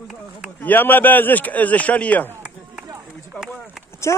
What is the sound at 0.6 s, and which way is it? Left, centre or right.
Speech, left.